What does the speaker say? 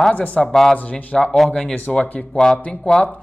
Essa base a gente já organizou aqui 4 em 4.